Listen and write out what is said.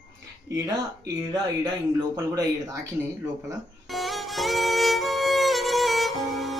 ఈడ ఈడ ఈడ ఇంక లోపల కూడా ఈడ తాకినాయి లోపల.